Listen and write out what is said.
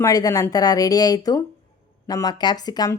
ಮಾಡಿದ ನಂತರ ರೆಡಿ ಆಯಿತು ನಮ್ಮ ಕ್ಯಾಪ್ಸಿಕಮ್.